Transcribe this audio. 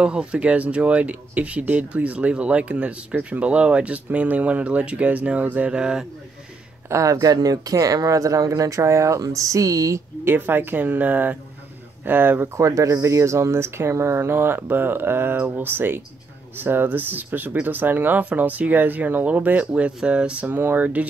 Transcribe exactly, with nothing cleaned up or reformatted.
Hopefully you guys enjoyed. If you did, please leave a like in the description below. I just mainly wanted to let you guys know that uh, I've got a new camera that I'm gonna try out and see if I can uh, uh, record better videos on this camera or not, but uh, we'll see. So this is Special Beetle signing off, and I'll see you guys here in a little bit with uh, some more Digi.